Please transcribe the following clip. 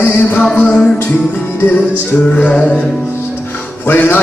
poverty distressed, when I